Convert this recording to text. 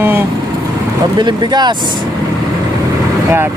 Pambiling bigas. Ayan.